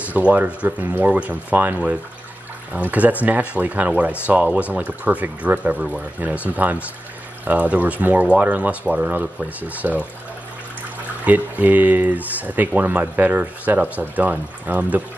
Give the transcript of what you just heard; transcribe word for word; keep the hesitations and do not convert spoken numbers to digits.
The water's dripping more, which I'm fine with, because um, that's naturally kind of what I saw. It wasn't like a perfect drip everywhere. You know, sometimes uh, there was more water and less water in other places. So it is, I think, one of my better setups I've done. Um, the